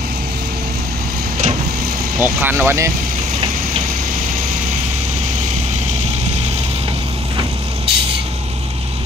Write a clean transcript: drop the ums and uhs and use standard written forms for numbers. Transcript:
6 คันวันนี้